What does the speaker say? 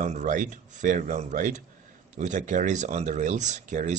Ride, fairground ride with a carriage on the rails, carriage.